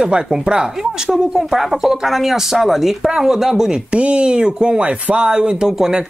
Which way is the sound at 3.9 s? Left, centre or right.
Right.